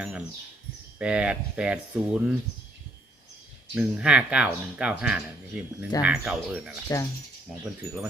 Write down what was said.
งอัน 880 159 195น่ะนี่พิมพ์159เออนั่นล่ะ จ้ะ หมองเพิ่นถือแล้ว